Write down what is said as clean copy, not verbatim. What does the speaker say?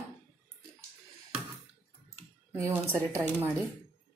ನೀವು ಒಂದ್ಸರಿ ಟ್ರೈ ಮಾಡಿ.